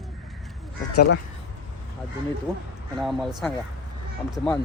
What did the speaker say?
तर चला, हात धुवून येतो आणि आम्हाला सांगा आमचं.